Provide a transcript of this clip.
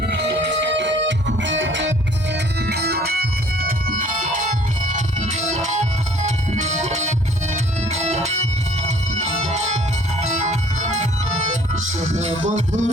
সোনা বন্ধু।